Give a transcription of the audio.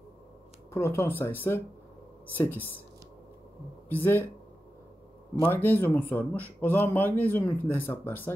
Proton sayısı 8. Bize magnezyumun sormuş. O zaman magnezyumun de hesaplarsak.